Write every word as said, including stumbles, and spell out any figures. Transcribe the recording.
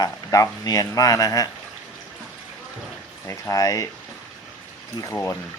ดำเนียนมากนะฮะ คล้ายๆ ขี้โคลน